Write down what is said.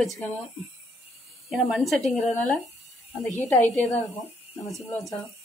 வச்சுக்கோங்க. ஏன்னா மண் சட்டிங்கிறதுனால அந்த ஹீட் ஆகிட்டே தான் இருக்கும் நம்ம சிம்மில் வச்சாலும்.